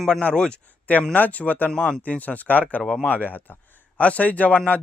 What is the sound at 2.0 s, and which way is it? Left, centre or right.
Speech, left.